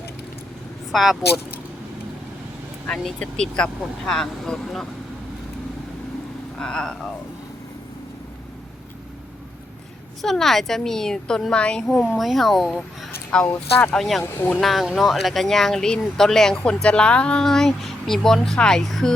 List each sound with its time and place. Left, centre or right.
0.9 s speech: centre
2.8 s speech: centre
6.6 s speech: centre
10.2 s speech: centre
12.0 s speech: centre
14.3 s speech: left
14.6 s speech: centre